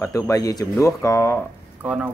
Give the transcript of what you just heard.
បើទោះបីជាជំនួសក៏ ក៏នៅ។